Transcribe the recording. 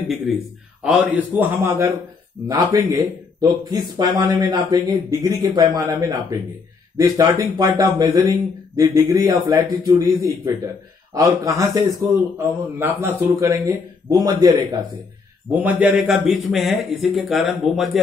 Degrees. और इसको हम अगर नापेंगे तो किस पैमाने में नापेंगे? डिग्री के पैमाने में नापेंगे। The starting point of measuring the degree of latitude is equator. और कहां से इसको नापना शुरू करेंगे? भूमध्य रेखा से। भूमध्य रेखा बीच में है, इसी के कारण भूमध्य।